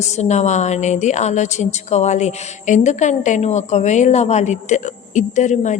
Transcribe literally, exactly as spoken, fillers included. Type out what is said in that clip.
చూస్తున్నావా అనేది ఆలోచించుకోవాలి. ఎందుకంటే నువ్వు ఒకవేళ వాళ్ళిద్ద ఇద్దరి మధ్య.